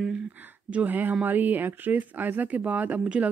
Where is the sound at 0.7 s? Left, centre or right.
Right.